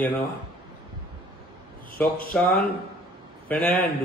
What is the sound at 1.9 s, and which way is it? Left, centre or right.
Speech, left.